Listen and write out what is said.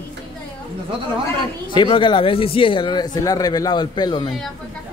Nosotros los hombres. Sí, porque la vez sí se le ha revelado el pelo, men.